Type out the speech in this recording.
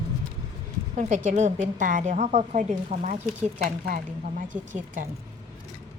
เพิ่นก็จะเริ่มเป็นตา เดี๋ยวเราค่อยๆดึงเข้ามาชิดๆกันค่ะ ดึงเข้ามาชิดๆกัน